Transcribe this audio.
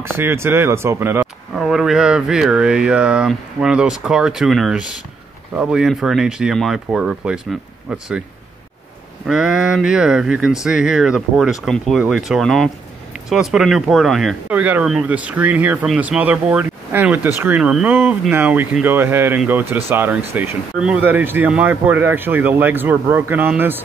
Here today, let's open it up. Oh, what do we have here? A one of those car tuners. Probably in for an HDMI port replacement. Let's see. And yeah, if you can see here, the port is completely torn off. So let's put a new port on here. So we got to remove the screen here from this motherboard. And with the screen removed, now we can go ahead and go to the soldering station. Remove that HDMI port. It actually, the legs were broken on this.